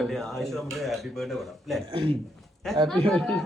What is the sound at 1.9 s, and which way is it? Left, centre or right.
Speech, centre.